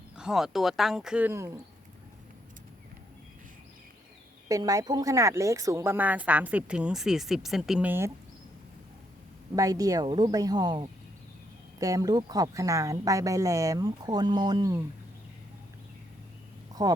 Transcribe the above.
ห่อตัวตั้งขึ้น เป็นไม้พุ่มขนาดเล็กสูงประมาณ 30-40 เซนติเมตร ใบเดี่ยวรูปใบหอก แกมรูปขอบขนาน ปลายใบแหลม โคนมน ขอบ